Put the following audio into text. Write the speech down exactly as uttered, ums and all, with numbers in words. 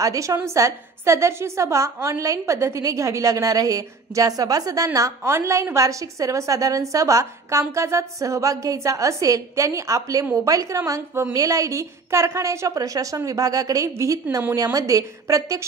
आदेशानुसार सदरची सभा ऑनलाईन पद्धतीने घ्यावी लागणार आहे. ज्या सभासदांना ऑनलाईन वार्षिक सर्वसाधारण सभा कामकाजात सहभाग घ्यायचा असेल त्यांनी आपले मोबाईल क्रमांक व mail I D कारखान्याच्या प्रशासन विभागाकडे विहित नमुन्यामध्ये प्रत्यक्ष.